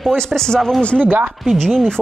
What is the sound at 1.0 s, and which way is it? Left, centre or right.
Speech, right.